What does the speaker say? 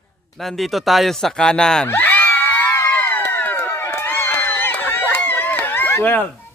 Nandito tayo sa kanan. 12.